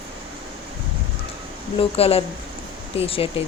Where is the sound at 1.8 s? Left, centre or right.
Left.